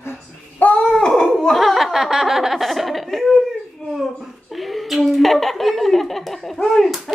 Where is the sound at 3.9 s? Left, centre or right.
Centre.